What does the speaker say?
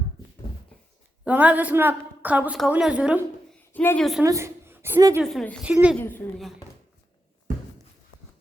Yorumlar kısmına karpuz kavun yazıyorum. Siz ne diyorsunuz? Siz ne diyorsunuz? Siz ne diyorsunuz yani?